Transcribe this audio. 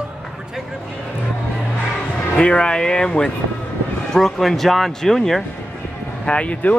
Here I am with Brooklyn John Jr. How you doing?